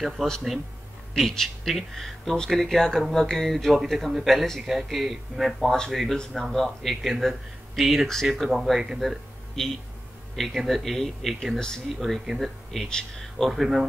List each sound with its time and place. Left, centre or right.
0.2 s speech: centre